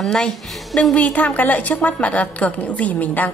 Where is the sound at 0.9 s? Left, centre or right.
Left.